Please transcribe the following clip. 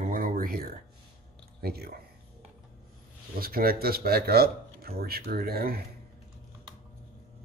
And one over here. Thank you. So let's connect this back up before we screw it in.